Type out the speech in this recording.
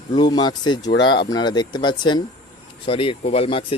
Blue মার্কসের জোড়া আপনারা দেখতে পাচ্ছেন, সরি কোবাল মার্কসের।